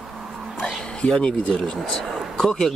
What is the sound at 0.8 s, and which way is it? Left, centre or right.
Speech, left.